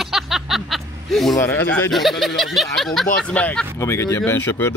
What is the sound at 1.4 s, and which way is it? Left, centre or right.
Speech, left.